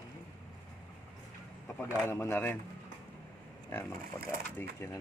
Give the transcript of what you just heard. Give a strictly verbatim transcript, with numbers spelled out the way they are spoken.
Kapag naman na rin. Yan, mga pag-update yan.